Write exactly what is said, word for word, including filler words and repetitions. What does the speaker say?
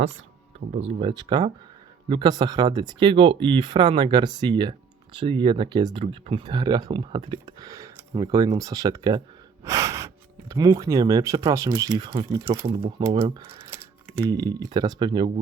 To bazóweczka. Lukasa Hradeckiego i Frana Garcia. Czyli jednak jest drugi punkt Realu Madryt. Mamy kolejną saszetkę. Dmuchniemy. Przepraszam, jeżeli wam w mikrofon dmuchnąłem. I, i, i teraz pewnie.